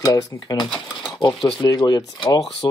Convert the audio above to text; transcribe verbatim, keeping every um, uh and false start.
Leisten können. Ob das Lego jetzt auch so